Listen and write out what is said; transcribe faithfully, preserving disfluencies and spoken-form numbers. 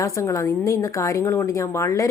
പ്രയാസങ്ങളാണ്, ഇന്ന ഇന്ന കാര്യങ്ങൾ കൊണ്ട് ഞാൻ വളരെ.